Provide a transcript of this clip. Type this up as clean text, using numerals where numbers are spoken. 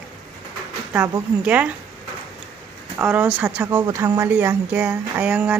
Tabuk hinkhe oro sat saka o bo thangmaliya hinkhe ayang.